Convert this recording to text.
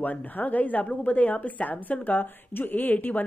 हाँ गाइज, आप लोगों को पता है यहाँ पे सैमसंग का जो A81।